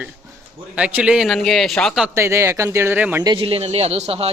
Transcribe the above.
Actually ನನಗೆ shock ಆಗ್ತಾ ಇದೆ, ಯಾಕಂತ ಹೇಳಿದ್ರೆ ಮಂಡ್ಯ ಜಿಲ್ಲೆನಲ್ಲಿ ಅದು ಸಹ.